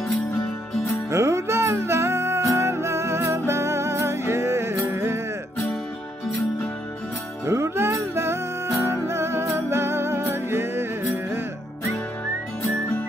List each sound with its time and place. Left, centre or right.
1.1 s music: right
7.4 s music: right